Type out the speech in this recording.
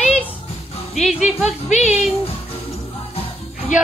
This is Fox Bean. Your